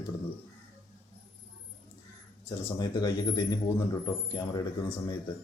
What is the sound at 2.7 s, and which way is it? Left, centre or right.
A man's voice, centre.